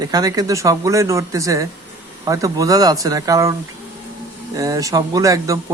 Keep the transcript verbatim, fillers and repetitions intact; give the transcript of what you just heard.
এখানে কিন্তু সবগুলোই নড়তেছে, হয়তো বোঝা যাচ্ছে না, কারণ সবগুলো একদম।